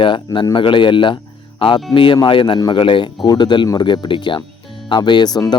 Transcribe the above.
നന്മകളെയല്ല, ആത്മീയമായ നന്മകളെ കൂടുതൽ മുറുകെ പിടിക്കാം. അവയെ സ്വന്തം.